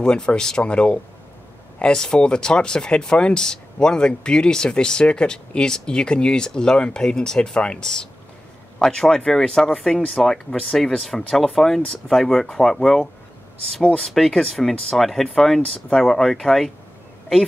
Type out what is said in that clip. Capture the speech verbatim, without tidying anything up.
Weren't very strong at all. As for the types of headphones, one of the beauties of this circuit is you can use low impedance headphones. I tried various other things like receivers from telephones, they work quite well. Small speakers from inside headphones, they were okay.